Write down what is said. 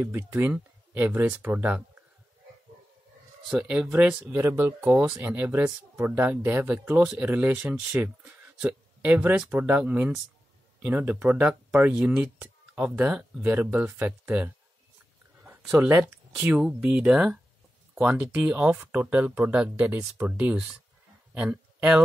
Between average product. So average variable cost and average product, they have a close relationship. So average product means, you know, the product per unit of the variable factor. So let Q be the quantity of total product that is produced, and L